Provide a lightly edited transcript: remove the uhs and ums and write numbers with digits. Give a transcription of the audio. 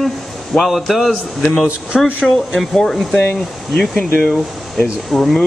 While it does, the most crucial, important thing you can do is remove